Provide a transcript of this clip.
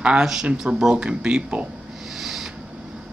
Compassion for broken people.